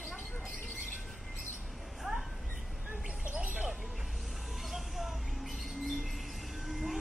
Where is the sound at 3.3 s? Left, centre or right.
Right.